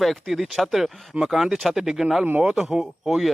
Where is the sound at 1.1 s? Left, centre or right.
Centre.